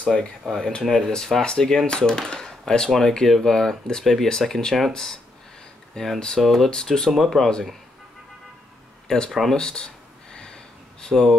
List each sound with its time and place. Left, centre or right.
0.0 s speech: centre
0.5 s speech: centre
6.4 s speech: centre
7.1 s speech: centre
9.0 s speech: centre
9.3 s speech: centre
9.6 s speech: centre
10.3 s sniff: centre